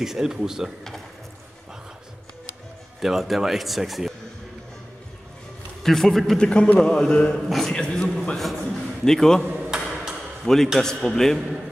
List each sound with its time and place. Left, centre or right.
0.0 s speech: centre
3.0 s speech: centre
5.8 s speech: centre
6.4 s a man's voice: centre
7.3 s a man's voice: centre
9.8 s a sound: centre
10.4 s a man's voice: centre